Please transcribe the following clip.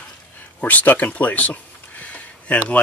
or stuck in place. And